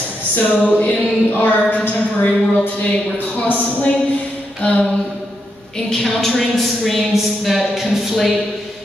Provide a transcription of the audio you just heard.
So in our contemporary world today, we're constantly encountering screens that conflate